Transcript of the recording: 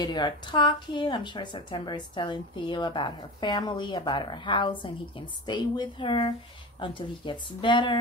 They are talking. I'm sure September is telling Theo about her family, about her house, and he can stay with her until he gets better.